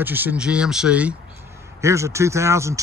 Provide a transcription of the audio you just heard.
Hutchinson GMC. Here's a 2002.